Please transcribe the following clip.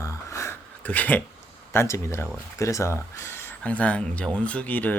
그게 단점이더라고요. 그래서 항상 이제 온수기를